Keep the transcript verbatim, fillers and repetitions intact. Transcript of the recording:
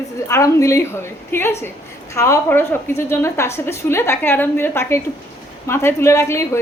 আরাম দিলেই হবে, ঠিক আছে? খাওয়া পড়া সব কিছুর জন্য তার সাথে শুলে তাকে আরাম দিলে, তাকে একটু মাথায় তুলে রাখলেই হয়ে।